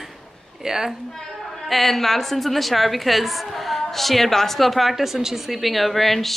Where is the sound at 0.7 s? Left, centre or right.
Centre.